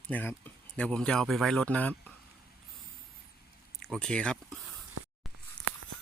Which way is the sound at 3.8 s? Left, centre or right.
Centre.